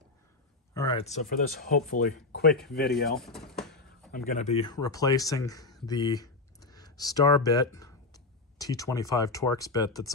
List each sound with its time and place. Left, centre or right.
0.7 s speech: centre; by 3.1 s left
3.2 s a sound: centre
4.1 s speech: left